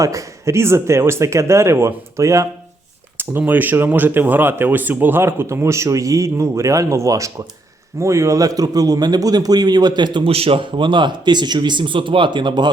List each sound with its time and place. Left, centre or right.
0.0 s speech: right
3.2 s a man's voice: right